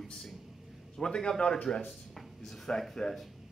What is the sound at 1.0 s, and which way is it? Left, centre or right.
Speech, left.